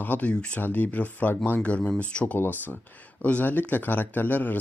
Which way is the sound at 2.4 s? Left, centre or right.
Left.